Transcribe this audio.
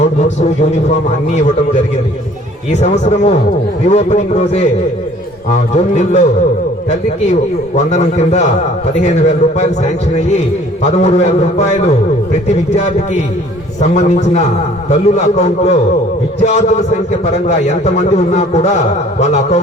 Notebooks, uniform అన్ని ఇవ్వడం జరిగింది. ఈ సంవత్సరము రీఓపెనింగ్ రోజే జూన్ నెలలో తల్లికి వందనం కింద 15,000 రూపాయలు శాంక్షన్ అయ్యి 13,000 రూపాయలు ప్రతి విద్యార్థికి సంబంధించిన తల్లుల అకౌంట్ లో విద్యార్థుల సంఖ్య పరంగా ఎంతమంది ఉన్నా కూడా వాళ్ళ అకౌంట్.